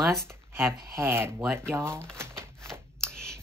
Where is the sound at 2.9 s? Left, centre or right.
Centre.